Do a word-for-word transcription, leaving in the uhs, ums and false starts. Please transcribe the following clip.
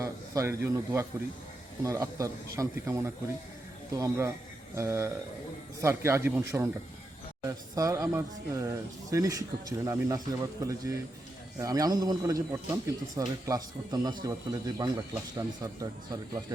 স্যারের জন্য দোয়া করি, ওনার আত্মার শান্তি কামনা করি। তো আমরা আহ, স্যারকে আজীবন স্মরণ রাখব। স্যার আমার আহ, শ্রেণী শিক্ষক ছিলেন। আমি নাসিরাবাদ কলেজে, আমি আনন্দমোহন কলেজে পড়তাম, কিন্তু স্যারের ক্লাস করতাম নাসিরাবাদ কলেজে। বাংলা ক্লাসটা আমি স্যারটা স্যারের ক্লাসটা।